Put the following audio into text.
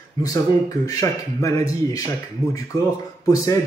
Nous savons que chaque maladie et chaque maux du corps possède